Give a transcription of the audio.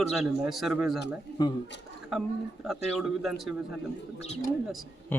झालेला आहे, सर्वे झालाय. काम आता एवढं विधानसभा झाल्यानंतर होईल असं.